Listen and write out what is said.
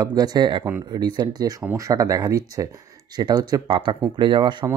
গাছে এখন রিসেন্ট যে সমস্যাটা দেখা দিচ্ছে সেটা হচ্ছে পাতা কুঁকড়ে যাওয়ার সমস্যা।